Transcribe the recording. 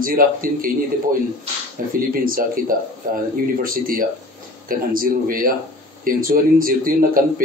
Zira tin keini te pawhin Philippines ah khitah university ah kan han zir ve a, tiang chuanin zirtirna kan pe.